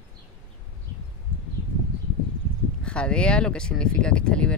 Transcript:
Jadea, lo que significa que está liberando.